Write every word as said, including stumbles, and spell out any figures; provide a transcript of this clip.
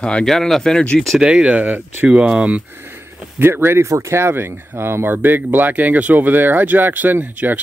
I got enough energy today to, to um, get ready for calving. Um, our big black Angus over there. Hi, Jackson. Jackson.